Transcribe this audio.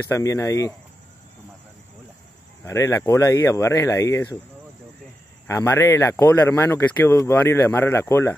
También ahí. Amarre la cola ahí, amárrela ahí eso. Amarre la cola, hermano, que es que Mario le amarra la cola.